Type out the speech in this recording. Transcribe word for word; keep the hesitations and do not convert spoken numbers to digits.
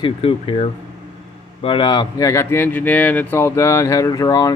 Coupe here. But uh, yeah, I got the engine in. It's all done. Headers are on.